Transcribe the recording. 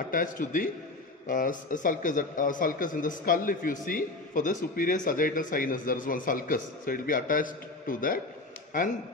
Attached to the sulcus in the skull. If you see, for the superior sagittal sinus, there is one sulcus, so it will be attached to that, and